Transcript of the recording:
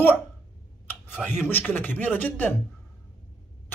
فهي مشكلة كبيرة جدا.